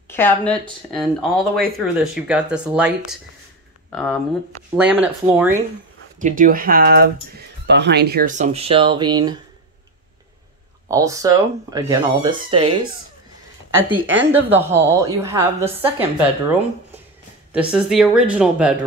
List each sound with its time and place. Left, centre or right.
0.1 s a woman's voice: centre
6.1 s speech: right; by 9.3 s centre
10.9 s a woman's voice: centre
14.3 s a woman's voice: centre